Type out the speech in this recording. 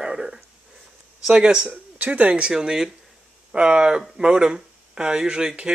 Router. So I guess two things you'll need. Modem, usually.